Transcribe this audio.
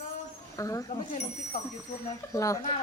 อ่าฮะ เราไม่เคยลง TikTok YouTube นะ เหรอ